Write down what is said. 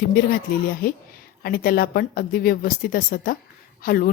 कोथिंबीर घातलेली आहे आणि त्याला आपण अगदी व्यवस्थित असं आता हलवून.